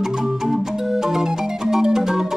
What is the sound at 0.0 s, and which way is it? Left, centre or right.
Music, centre.